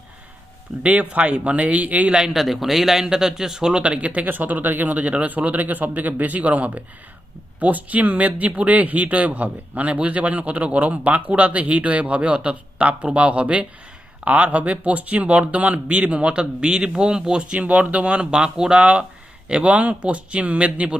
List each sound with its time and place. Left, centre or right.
0.8 s speech: right
2.1 s speech: centre; by 20.9 s right